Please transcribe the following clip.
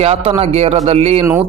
ಕ್ಯಾತನಗೇರದಲ್ಲಿ.